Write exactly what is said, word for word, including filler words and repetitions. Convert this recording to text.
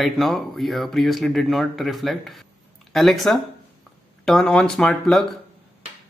Right now, uh, previously did not reflect. Alexa, turn on smart plug.